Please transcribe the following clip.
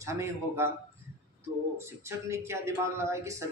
में ही होगा। तो शिक्षक ने क्या दिमाग लगाया कि सभी।